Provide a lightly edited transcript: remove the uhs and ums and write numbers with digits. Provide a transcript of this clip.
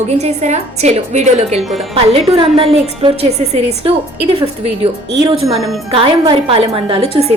ముగించేసారా? చలో వీడియోలోకి వెళ్ళిపోదాం. పల్లెటూరు అందాల్ని ఎక్స్ప్లోర్ చేసే సిరీస్ లో ఇది 5th video. ఈ రోజు మనం గాయంవారిపాలెం అందాలు చూసే.